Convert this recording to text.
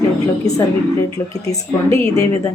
ప్లేట్లోకి, సర్వింగ్ ప్లేట్లోకి తీసుకోండి. ఇదే విధంగా.